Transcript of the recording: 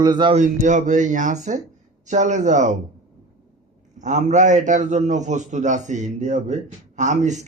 যাও হিন্দি হবে ইহা সে চলে যাও। আমরা এটার জন্য প্রস্তুত আছি, হিন্দি হবে হাম।